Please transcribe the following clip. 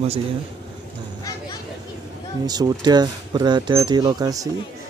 Mas ya. Nah, ini sudah berada di lokasi.